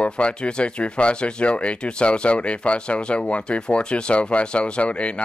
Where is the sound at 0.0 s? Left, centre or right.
Left.